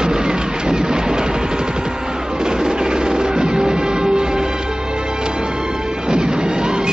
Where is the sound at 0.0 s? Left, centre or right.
Right.